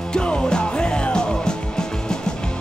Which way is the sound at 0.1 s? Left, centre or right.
Centre.